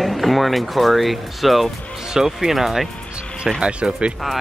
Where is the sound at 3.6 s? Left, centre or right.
Right.